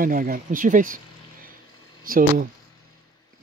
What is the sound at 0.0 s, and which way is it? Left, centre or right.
Speech, right.